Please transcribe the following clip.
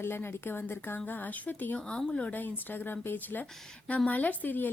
நடிக்க வந்திருக்காங்க. அஸ்வதியும் அவங்களோட இன்ஸ்டாகிராம் பேஜ்ல நான் மலர் சீரியல்.